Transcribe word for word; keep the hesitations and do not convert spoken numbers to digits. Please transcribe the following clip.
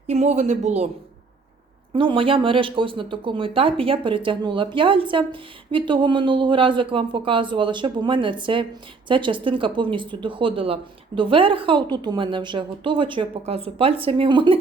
І мови не було. Ну, моя мережка ось на такому етапі. Я перетягнула п'яльця від того минулого разу, як вам показувала, щоб у мене це, ця частинка повністю доходила до верха. Отут у мене вже готово, що я показую пальцями, у мене.